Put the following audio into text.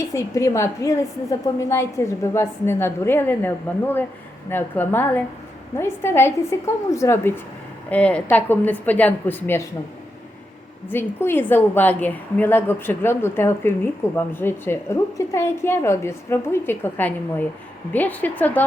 I prima aprilis nie zapominajcie, żeby was nie nadurili, nie obmanuli, nie okłamali. No i starajcie się komuś zrobić taką niespodziankę śmieszną. Dziękuję za uwagę. Miłego przeglądu tego filmiku Wam życzę. Róbcie tak, jak ja robię. Spróbujcie, kochani moi. Bierzcie co do.